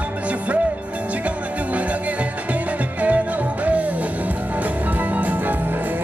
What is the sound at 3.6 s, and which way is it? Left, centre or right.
Music, right.